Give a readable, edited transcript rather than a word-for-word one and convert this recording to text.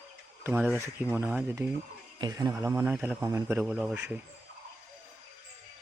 তোমাদের কাছে কি মনে হয়? যদি এখানে ভালো মনে হয় তাহলে কমেন্ট করে বলো অবশ্যই।